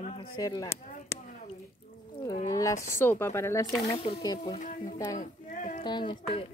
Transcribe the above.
Vamos a hacer la sopa para la cena porque pues están.